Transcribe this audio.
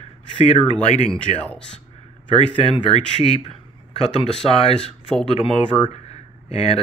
Theater lighting gels. Very thin, very cheap. Cut them to size, folded them over, and